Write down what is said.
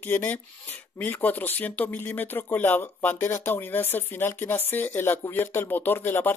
Tiene 1400 milímetros con la bandera estadounidense al final que nace en la cubierta del motor de la parte.